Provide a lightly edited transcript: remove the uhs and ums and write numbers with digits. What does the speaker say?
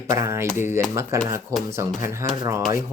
ปลายเดือนมกราคม